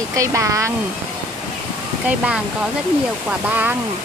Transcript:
Cây bàng. Cây bàng có rất nhiều quả bàng.